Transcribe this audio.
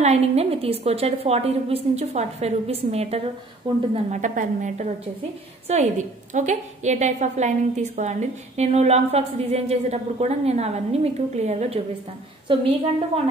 లైనింగ్నే మీరు తీసుకోవచ్చు. అది 40 రూపీస్ నుంచి 45 రూపీస్ మీటర్ ఉంటుందన్నమాట పర్ మీటర్ వచ్చేసి. సో ఇది okay, A type of lining తీసుకోవాలండి. నేను long frocks design చేసేటప్పుడు కూడా నేను అవన్నీ మీకు క్లియర్గా చూపిస్తాను. సో మీకంటూ.